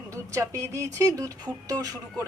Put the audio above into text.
দুধ চাপিয়ে দিয়েছি, দুধ ফুটতেও শুরু করে।